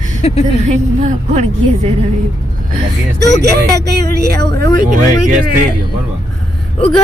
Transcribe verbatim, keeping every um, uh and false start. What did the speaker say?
તો રહીમમાં કોણ કહે છે રહીમ? એટલે ગેસ થઈ તું કે ગયો. કઈ વળી આવું. ઓય, ગેસ થઈ ગયો બરોબર.